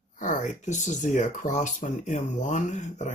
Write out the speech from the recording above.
All right, this is the Crosman M1 that